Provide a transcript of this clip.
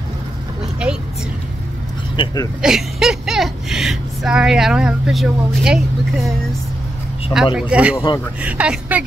We ate. Sorry, I don't have a picture of what we ate because somebody was real hungry. I forgot.